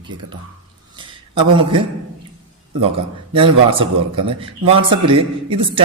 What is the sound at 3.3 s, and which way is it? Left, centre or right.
A man's voice, centre.